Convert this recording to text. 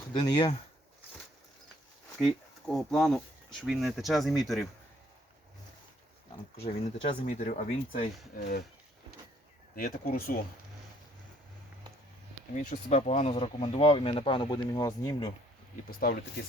Один є. Такий такого плану, що він не тече з емітерів. А ну, покажи, він не тече з емітерів, а він цей дає таку росу. Він щось себе погано зарекомендував, і ми, напевно, будемо його знімлю і поставлю такий.